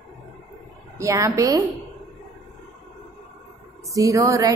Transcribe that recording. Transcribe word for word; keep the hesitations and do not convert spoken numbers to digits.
यहाँ पे जीरो।